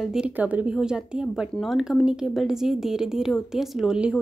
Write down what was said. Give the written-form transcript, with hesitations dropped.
जल्दी रिकवर भी हो जाती है। But non communicable disease धीरे धीरे होती है, स्लोली।